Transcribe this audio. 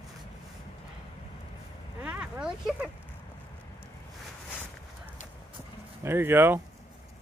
I'm not really sure. There you go.